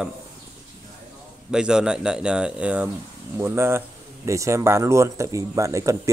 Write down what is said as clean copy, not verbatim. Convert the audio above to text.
Bây giờ lại là muốn để cho em bán luôn, tại vì bạn ấy cần tiền.